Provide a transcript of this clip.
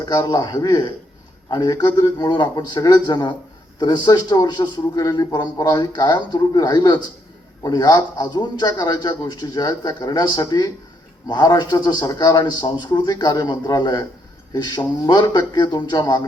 सरकारला हवी आहे आणि एकत्रित मिळून आपण सगळेच जण 63 वर्ष सुरू केलेली परंपरा ही कायमस्वरूपी राहीलच, पण ह्यात अजूनच्या करायच्या गोष्टी ज्या आहेत त्या करण्यासाठी महाराष्ट्राचं सरकार आणि सांस्कृतिक कार्य मंत्रालय हे 100% तुमच्या मागण्या.